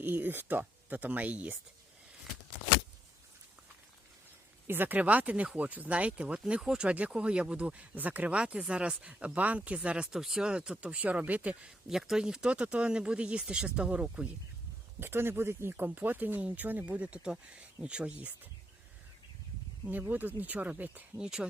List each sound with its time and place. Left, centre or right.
0.0 s speech: right
4.6 s speech: right
11.9 s speech: centre
15.0 s speech: right; by 18.3 s centre
19.9 s speech: right
21.2 s speech: centre